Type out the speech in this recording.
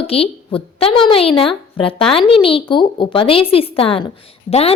ఉత్తమమైన వ్రతాన్ని నీకు ఉపదేశిస్తాను.